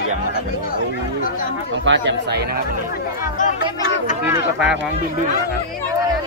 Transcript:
ยี่ยมนะครับวันนี้โอ้ยท้องฟ้าแจ่มใสนะครับวันนี้ เมื่อกี้นี้ก็ฟ้าฮ้องบึ้มๆนะครับ